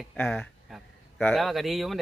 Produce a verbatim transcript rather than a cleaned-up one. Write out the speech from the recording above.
อ่า ครับ ก็ แต่ว่าก็ดีอยู่มัน